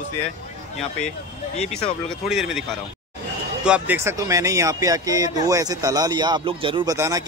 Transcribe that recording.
है यहाँ पे, ये भी सब आप लोग थोड़ी देर में दिखा रहा हूँ। तो आप देख सकते हो मैंने यहाँ पे आके दो ऐसे तला लिया। आप लोग जरूर बताना कि।